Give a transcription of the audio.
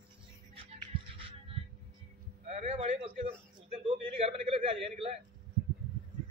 अरे बड़ी मुश्किल से उस दिन दो बिजली घर में निकले थे, आज ये निकला है।